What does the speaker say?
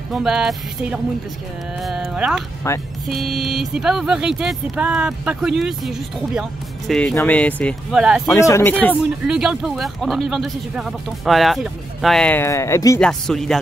Bon bah Sailor Moon parce que voilà. Ouais. C'est pas overrated, c'est pas connu, c'est juste trop bien. C'est non mais c'est. Voilà, On est sur une maîtrise. Sailor Moon, le girl power en 2022, c'est super important. Voilà. Sailor Moon. Ouais. Et puis la solidarité.